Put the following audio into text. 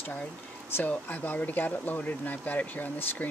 Started. So I've already got it loaded and I've got it here on the screen.